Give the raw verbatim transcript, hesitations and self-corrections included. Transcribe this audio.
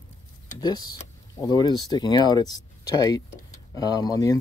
This, although it is sticking out, it's tight. Um, on the